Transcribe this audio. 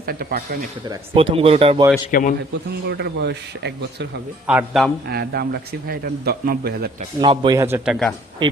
চারটা পাকড়া আমি একসাথে রাখছি। প্রথম গরুটার বয়স কেমন? ভাই প্রথম গরুটার বয়স 1 বছর হবে। আর দাম? দাম রাখছি ভাই এটা 90,000 টাকা। 90,000 টাকা। এই।